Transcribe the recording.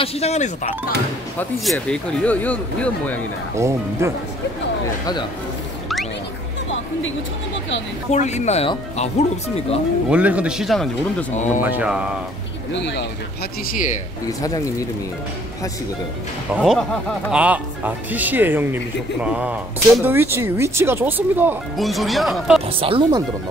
시장 안에서 다. 파티시에 베이커리 여 모양이네. 뭔데? 예, 가자. 근데 이거 1,000원밖에 안 해. 홀 있나요? 아, 홀 없습니까? 원래 근데 시장은 이런 데서 먹는 맛이야. 여기가 이제 파티시에 이게 사장님 이름이 파시거든. 어? 아, 티시의 형님이셨구나. 샌드위치 위치가 좋습니다. 뭔 소리야? 다 쌀로 만들었나?